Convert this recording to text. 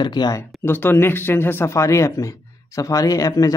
करके आए। दोस्तों नेक्स्ट चेंज है सफारी ऐप में। सफारी ऐप में।